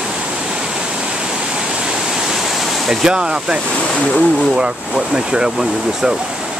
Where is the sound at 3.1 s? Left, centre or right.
Centre.